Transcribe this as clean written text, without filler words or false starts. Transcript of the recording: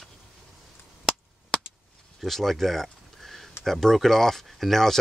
Just like that. That broke it off, and now it's